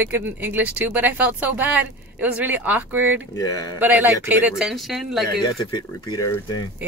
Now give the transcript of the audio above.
In English too, but I felt so bad. It was really awkward. Yeah. But I like paid attention. Like you had to repeat everything.